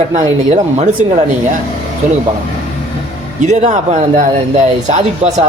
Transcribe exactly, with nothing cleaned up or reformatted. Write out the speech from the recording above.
கட்டினாங்க. இல்லை, இதெல்லாம் மனுஷங்களா நீங்கள்? சொல்லுங்க பார்க்கலாம். இதே தான் அப்போ அந்த இந்த சாதிக் பாஷா.